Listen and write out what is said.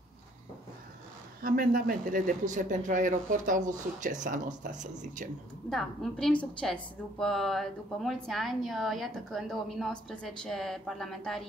Amendamentele depuse pentru aeroport au avut succes anul ăsta, să zicem. Da, un prim succes. După mulți ani, iată că în 2019 parlamentarii